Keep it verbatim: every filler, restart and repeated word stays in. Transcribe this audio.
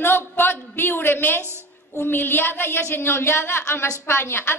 No pot viure més humiliada i agenollada amb Espanya. Ha